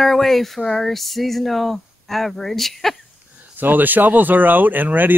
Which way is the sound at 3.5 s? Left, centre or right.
Right.